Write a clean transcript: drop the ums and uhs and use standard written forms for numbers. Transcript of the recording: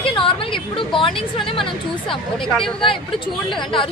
నార్మల్గా ఎప్పుడు బాండింగ్స్ లోనే మనం చూసాము, నెగిటివ్ గా ఎప్పుడు చూడలేదు. అంటే.